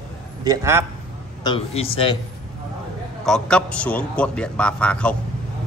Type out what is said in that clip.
Điện áp từ IC có cấp xuống cuộn điện 3 pha không?